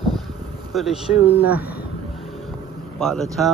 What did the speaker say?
Pretty soon, by the time